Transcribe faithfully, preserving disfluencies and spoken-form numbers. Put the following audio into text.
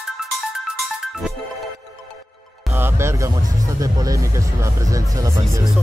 A Bergamo ci sono state polemiche sulla presenza della bandiera. Sì, sì,